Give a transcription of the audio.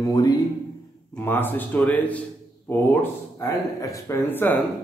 Memory, mass storage, ports and expansion.